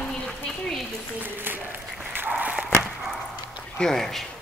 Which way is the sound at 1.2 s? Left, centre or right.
Right.